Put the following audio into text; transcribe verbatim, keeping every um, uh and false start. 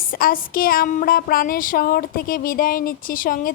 আজকে আমরা প্রাণের শহর থেকে বিদায় নিচ্ছি, সঙ্গে।